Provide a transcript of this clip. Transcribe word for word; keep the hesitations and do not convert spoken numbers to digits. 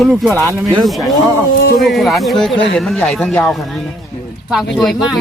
ลูกชั่วหลานนะไม่ลูกใหญ่ เอาเอาช่วยลูกช่วยหลานเคยเคยเห็นมันใหญ่ทั้งยาวขนาดนี้ไหม ฝักสวยมาก